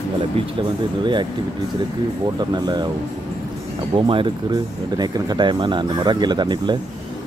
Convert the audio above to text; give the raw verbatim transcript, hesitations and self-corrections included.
இங்கே பீச்சில் வந்து நிறைய ஆக்டிவிட்டீஸ் இருக்குது. வாட்டர் நல்ல போமாக இருக்குது. ரெண்டு நேக்கன் கட்டாயமாக நான் அந்த முறங்கையில் தண்ணிக்குள்ளே.